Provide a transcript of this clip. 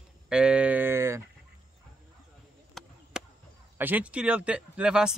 A gente queria levar assim.